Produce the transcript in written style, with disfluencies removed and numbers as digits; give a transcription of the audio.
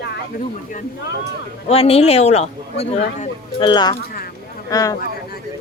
ไม่รู้เหมือนกัน วันนี้เร็วเหรอ ไม่รู้เหมือนกัน เหรอ ถาม อ่า วัดน่าจะ